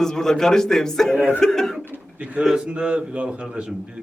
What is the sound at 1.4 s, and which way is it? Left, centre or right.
Chuckle, centre.